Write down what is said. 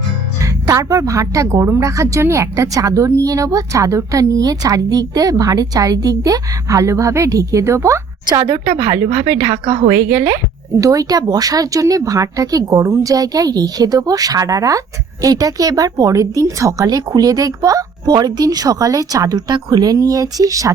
তারপর ভাঁড়টা গরম রাখার জন্য একটা চাদর নিয়ে নেবো। চাদরটা নিয়ে চারিদিক দিয়ে, ভাঁড়ের চারিদিক দিয়ে ভালোভাবে ঢেকে দেবো। চাদরটা ভালোভাবে ঢাকা হয়ে গেলে দইটা বসার জন্য ভাঁড়টাকে গরম জায়গায় রেখে দেবো সারা রাত। এটাকে এবার পরের দিন সকালে খুলে দেখব। পরের দিন সকালে চাদরটা খুলে নিয়েছি।